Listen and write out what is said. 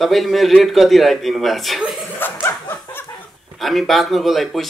तपाईँले मेरो रेट कति राखिदिनु भएको छ? हामी बाँच्नको लागि पैसा।